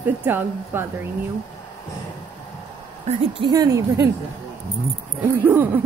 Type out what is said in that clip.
The dog bothering you. I can't even.